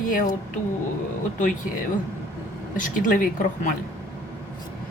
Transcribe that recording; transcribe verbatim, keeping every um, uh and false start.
Оту, отой е, шкідливий крохмаль.